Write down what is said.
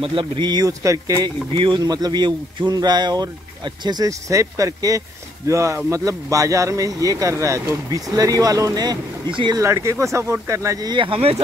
मतलब रीयूज करके, रीयूज मतलब ये चुन रहा है और अच्छे से सेव करके मतलब बाजार में ये कर रहा है। तो बिसलेरी वालों ने इसी लड़के को सपोर्ट करना चाहिए, हमें।